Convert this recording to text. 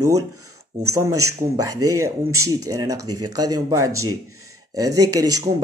وفما شكون بحذايا ومشيت أنا نقضي في قضية ومن بعد جي هذاك اللي شكون.